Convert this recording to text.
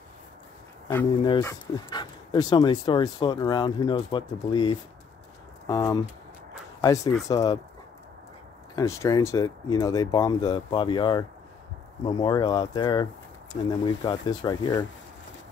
I mean, there's so many stories floating around. Who knows what to believe? I just think it's kind of strange that, you know, they bombed the Babi Yar memorial out there, and then we've got this right here.